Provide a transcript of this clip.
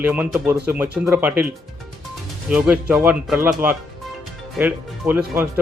Hemant Borse, Machhindra Patil, Yogesh Chavan, Pralhad Wagh, head police constable.